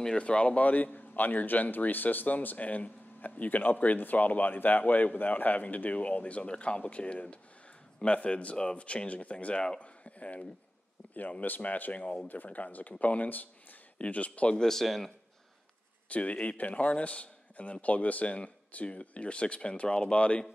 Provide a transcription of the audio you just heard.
Throttle body on your Gen 3 systems, and you can upgrade the throttle body that way without having to do all these other complicated methods of changing things out and, you know, mismatching all different kinds of components. You just plug this in to the 8-pin harness and then plug this in to your 6-pin throttle body.